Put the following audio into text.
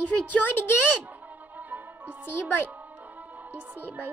You for joining in. You see my